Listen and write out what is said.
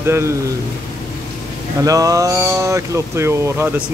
ملاك للطيور، هذا.